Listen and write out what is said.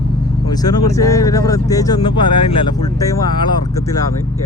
മുബഷിറിനെ കുറിച്ച് പിന്നെ പ്രത്യേകിച്ച് ഒന്നും പറയാനില്ലല്ലോ. ഫുൾ ടൈം ആളെ ഉറക്കത്തിലാണ്.